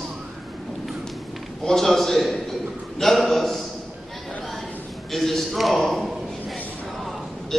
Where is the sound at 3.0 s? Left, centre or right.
Centre.